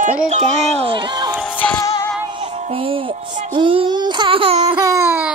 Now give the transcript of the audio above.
Put it down.